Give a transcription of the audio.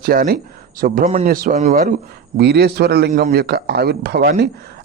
అని సుబ్రహ్మణ్య స్వామి వారు వీరేశ్వరలింగం యొక్క ఆవిర్భావాన్ని